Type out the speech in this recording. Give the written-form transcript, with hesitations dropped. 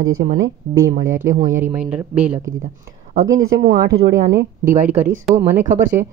જે છે મને 2 મળ્યા, એટલે હું અહીંયા રિમાઇન્ડર 2 લખી દીધા. અગેન જે છે હું 8 જોડે આને ડિવાઈડ કરીશ, તો મને ખબર છે.